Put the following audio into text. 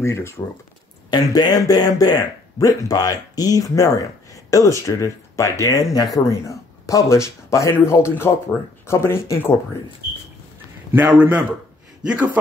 Readers Group. And Bam Bam Bam, written by Eve Merriam, illustrated by Dan Nacarino, published by Henry Holt Company Incorporated. Now remember, you can find